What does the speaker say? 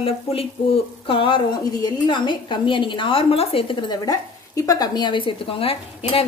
புளிப்பு, காரம் இது எல்லாமே கம்மியாக நீங்கள் நார்மலாக சேர்த்துக்கிறத விட இப்போ கம்மியாகவே சேர்த்துக்கோங்க. ஏன்னா